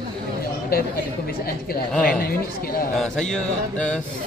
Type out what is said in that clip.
Kita ada perbezaan sikit lah, kelainan unik sikit lah. Saya.